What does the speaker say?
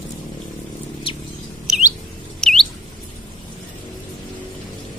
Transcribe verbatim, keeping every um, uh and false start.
(no speech)